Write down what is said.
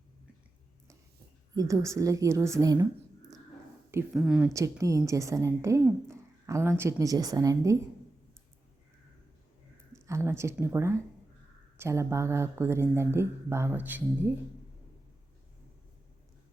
ఈ దోశలోకి ఈరోజు నేను చట్నీ ఏం చేశానంటే అల్లం చట్నీ చేశానండి. అల్లం చట్నీ కూడా చాలా బాగా కుదిరిందండి, బాగా వచ్చింది.